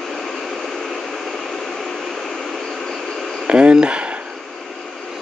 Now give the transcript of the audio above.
And